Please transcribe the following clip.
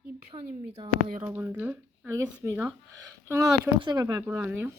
2편입니다, 여러분들. 알겠습니다. 형아가 초록색을 밟으라네요.